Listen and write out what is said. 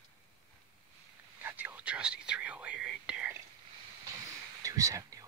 Got the old trusty 308 right there. 270.